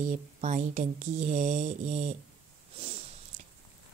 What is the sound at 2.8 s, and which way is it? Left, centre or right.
Snort, right.